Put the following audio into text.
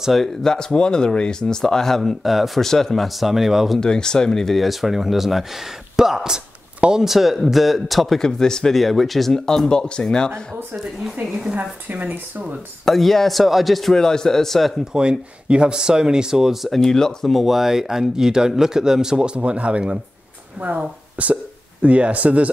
So that's one of the reasons that I haven't, for a certain amount of time anyway, I wasn't doing so many videos for anyone who doesn't know. But on to the topic of this video, which is an unboxing. Now, and also that you think you can have too many swords. Yeah, so I just realised that at a certain point you have so many swords and you lock them away and you don't look at them, so what's the point in having them? Well... So, yeah, so there's